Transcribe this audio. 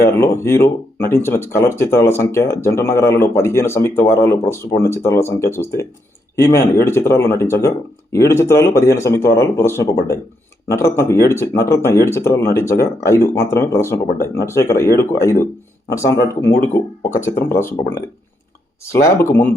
6లో hero నటించిన colour చిత్రాల సంఖ్య, జంట నగరాలలో 15 సంయుక్త వారాలు ప్రదర్శింపబడిన చిత్రాల సంఖ్య చూస్తే హీమ్యాన్ 7 చిత్రాల్లో నటించగా 7 చిత్రాలు 15 సంయుక్త వారాలు ప్రదర్శింపబడ్డాయి. నటరత్న 7 చిత్రాలు నటించగా 5 మాత్రమే ప్రదర్శింపబడ్డాయి. నటశేఖర 7కు 5, నట సామ్రాట్కు 3కు 1 చిత్రం ప్రదర్శింపబడినది. స్లాబ్కు ముందు.